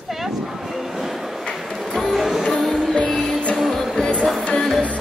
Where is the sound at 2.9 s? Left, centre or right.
Left.